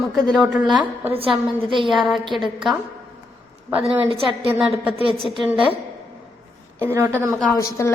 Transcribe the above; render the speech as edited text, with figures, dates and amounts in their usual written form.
നമുക്കിതിലോട്ടുള്ള ഒരു ചമ്മന്തി തയ്യാറാക്കിയെടുക്കാം. അപ്പം അതിനുവേണ്ടി ചട്ടി ഒന്ന് അടുപ്പത്ത് വെച്ചിട്ടുണ്ട്. ഇതിലോട്ട് നമുക്ക് ആവശ്യത്തിനുള്ള